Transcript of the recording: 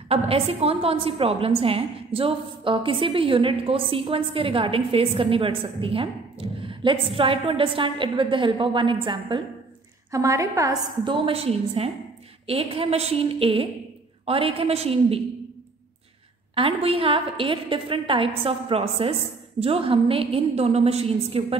अब ऐसी कौन कौन सी प्रॉब्लम्स हैं जो किसी भी यूनिट को सीक्वेंस के रिगार्डिंग फेस करनी पड़ सकती हैं? Let's try to understand it with the help of one example. हमारे पास दो मशीन्स हैं, एक है मशीन ए और एक है machine B, and we have 8 different types of process जो हमने इन दोनों मशीन्स के ऊपर।